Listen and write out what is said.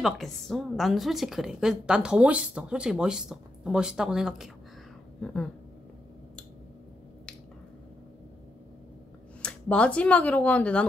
받겠어? 나는 솔직히 그래. 그래서 난 더 멋있어. 솔직히 멋있어. 멋있다고 생각해요. 응. 마지막이라고 하는데 난.